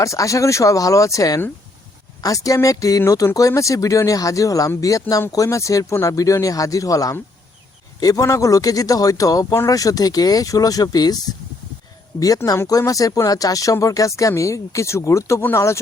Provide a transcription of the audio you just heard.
আশা করি সবাই ভালো আছেন। আজকে আমি একটি নতুন কই মাছের ভিডিও নিয়ে হাজির হলাম। ভিয়েতনাম কই মাছের পোনার ভিডিও নিয়ে হাজির হলাম। এই পোনাগুলো কেজিতে হয়তো 1500 থেকে 1600 পিস। ভিয়েতনাম কই মাছের পোনা চাষ সম্পর্কে আজকে আমি কিছু গুরুত্বপূর্ণ আলোচনা।